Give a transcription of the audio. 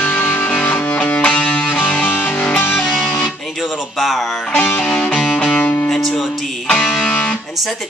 Then you do a little bar, then to a D, and set the